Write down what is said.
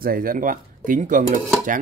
Dày dẫn các bạn, kính cường lực tráng.